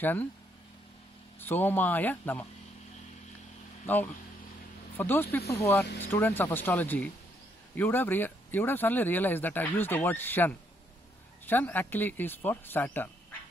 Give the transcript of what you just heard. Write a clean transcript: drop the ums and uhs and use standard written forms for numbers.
Shan Somaya Nama. Now, for those people who are students of astrology, you would have suddenly realized that I've used the word Shan. Shan actually is for Saturn.